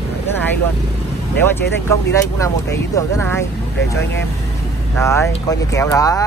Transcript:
Rất là hay luôn. Nếu mà chế thành công thì đây cũng là một cái ý tưởng rất là hay để cho anh em. Đấy, coi như kéo đó.